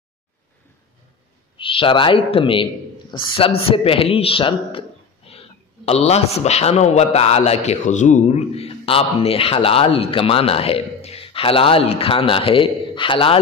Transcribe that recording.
शराइत में सबसे पहली शर्त अल्लाह सुब्हानहू व तआला के हुज़ूर आपने हलाल कमाना है, हलाल खाना है, हलाल।